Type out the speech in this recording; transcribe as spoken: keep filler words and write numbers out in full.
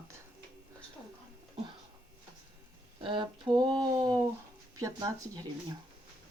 Е, По п'ятнадцять гривень.